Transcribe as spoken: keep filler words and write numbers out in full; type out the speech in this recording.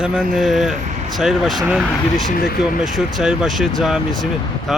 Hemen e, Çayırbaşı'nın girişindeki o meşhur Çayırbaşı Camisi.